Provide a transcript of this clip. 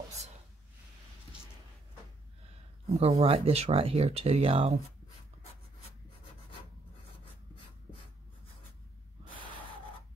I'm going to write this right here too, y'all.